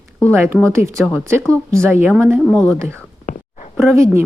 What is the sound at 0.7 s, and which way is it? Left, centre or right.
Speech, right.